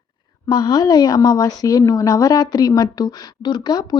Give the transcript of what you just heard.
ಮಹಾಲಯ ಅಮಾವಾಸ್ಯೆಯನ್ನು ನವರಾತ್ರಿ ಮತ್ತು ದುರ್ಗಾ.